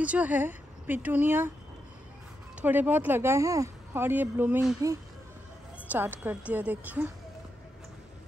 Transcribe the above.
जो है पिटूनिया थोड़े बहुत लगाए हैं और ये ब्लूमिंग भी स्टार्ट कर दिया, देखिए।